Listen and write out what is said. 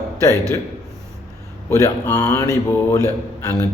കറക്റ്റായിട്ട് ഒരു ആണി പോലെ അങ്ങ്.